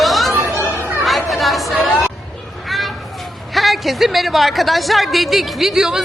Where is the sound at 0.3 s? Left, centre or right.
Right.